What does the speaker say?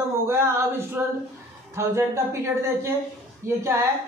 हो गया। अब स्टूडेंट 1000 का पीरियड देखिए, ये क्या है?